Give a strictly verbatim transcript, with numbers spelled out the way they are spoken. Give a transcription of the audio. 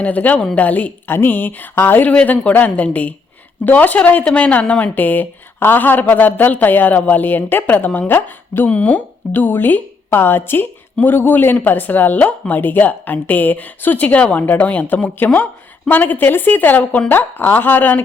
గా ఉండాలి అని ఆయుర్వేదం కూడా అందండి. దోషరహితమైన అన్నం అంటే ఆహార పదార్థాలు తయారవ్వాలి అంటే ప్రథమంగా దుమ్ము, ధూళి, పాచి, మురుగు లేని పరిసరాల్లో మడిగా అంటే శుచిగా వండడం ఎంత ముఖ్యమో మనకి తెలిసి తెలవకుండా ఆహారానికి.